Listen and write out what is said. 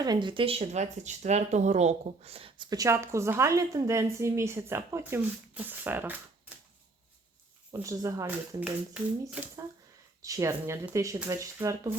Червень 2024 року. Спочатку загальні тенденції місяця, а потім по сферах. Отже, загальні тенденції місяця червня 2024.